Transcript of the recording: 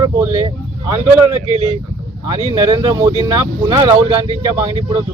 बोलले, आंदोलनं केली आणि नरेंद्र मोदींना पुन्हा राहुल गांधींच्या मागणीपुढे.